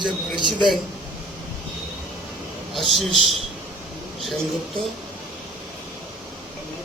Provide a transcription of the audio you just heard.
President Ashis Sengupta.